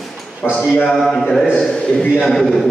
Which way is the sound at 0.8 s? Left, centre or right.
Centre.